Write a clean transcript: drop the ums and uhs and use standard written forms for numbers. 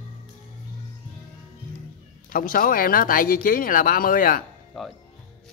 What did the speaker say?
Thông số em nó tại vị trí này là 30 à. Rồi.